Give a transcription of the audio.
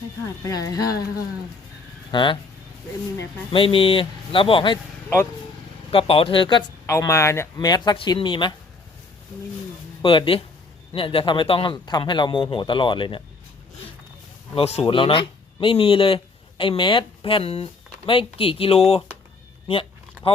ไม่ขาดไปไหน ฮะ มีแมสไหม ไม่มีเราบอกให้เอากระเป๋าเธอก็เอามาเนี่ยแมสสักชิ้นมีไหม ไม่มี เปิดดิ เนี่ยจะทำให้ต้องทำให้เราโมโหตลอดเลยเนี่ย เราสูนแล้วนะ ไม่มีเลย ไอ้แมสแผ่นไม่กี่กิโล เนี่ย